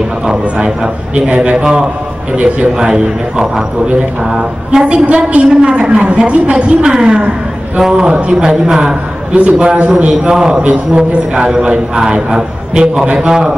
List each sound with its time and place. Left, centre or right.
0.3 s a man's voice: right
1.6 s a man's voice: centre
9.4 s a man's voice: right